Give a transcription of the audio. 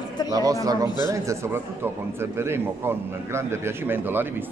La vostra conferenza e soprattutto conserveremo con grande piacimento la rivista.